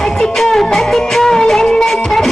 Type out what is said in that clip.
கட்டிக்கோ கட்டிக்கோ என்ன.